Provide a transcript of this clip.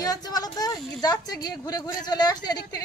কি হচ্ছে বলতো, যাচ্ছে গিয়ে ঘুরে ঘুরে চলে আসছে এদিক থেকে।